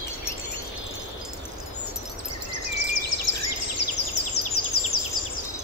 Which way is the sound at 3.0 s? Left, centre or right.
Left.